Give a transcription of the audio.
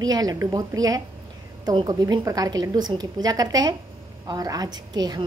प्रिय है, लड्डू बहुत प्रिय है, तो उनको विभिन्न प्रकार के लड्डू से उनकी पूजा करते हैं। और आज के हम।